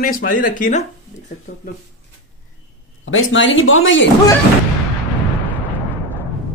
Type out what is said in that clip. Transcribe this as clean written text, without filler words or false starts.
ने स्माइली रखी है ना, देख सकते हो आप लोग। अबे स्माइली नहीं, बॉम्ब है ये।